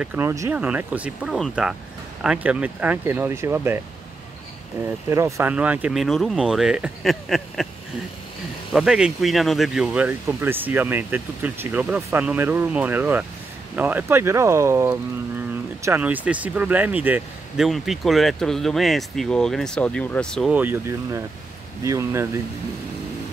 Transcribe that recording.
Tecnologia non è così pronta, anche no, dice vabbè, però fanno anche meno rumore. Vabbè che inquinano di più complessivamente tutto il ciclo, però fanno meno rumore, allora no. E poi però hanno gli stessi problemi di un piccolo elettrodomestico, che ne so, di un rasoio, di un.